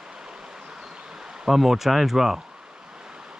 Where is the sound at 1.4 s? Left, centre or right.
Centre.